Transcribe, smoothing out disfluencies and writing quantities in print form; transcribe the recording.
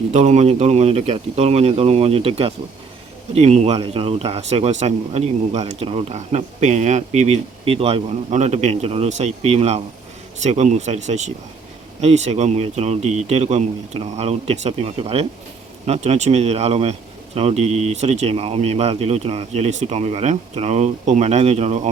ဒီသုံးလုံးပေါင်းချင်းသုံးလုံးပေါင်းချင်းတကတ်ဒီသုံးလုံးပေါင်းချင်းသုံးလုံးပေါင်းချင်းတကတ်ဆိုအဲ့ဒီမူကလည်းကျွန်တော်တို့ဒါဆယ်ကွက်စိုက်မူအဲ့ဒီမူကလည်းကျွန်တော်တို့ဒါနှစ်ပင်ကပြီးပြီးပြီးသွားပြီပေါ့နော်နောက်တော့တစ်ပင်ကျွန်တော်တို့စိုက်ပြီးမလားပေါ့ဆယ်ကွက်မူစိုက်တစ်စိုက်ရှိပါတယ်အဲ့ဒီဆယ်ကွက်မူရဲ့ကျွန်တော်တို့ဒီတဲတစ်ကွက်မူရဲ့ကျွန်တော်အားလုံးတင်ဆက်ပေးမှာဖြစ်ပါတယ်နော်ကျွန်တော်ချစ်မိတွေအားလုံးပဲကျွန်တော်တို့ဒီ17ကြိမ်မှာအောင်မြင်ပါစေလို့ကျွန်တော်ရေးလေးဆုတောင်းပေးပါတယ်ကျွန်တော်တို့ပုံမှန်တိုင်းဆိုကျွန်တော်တို့။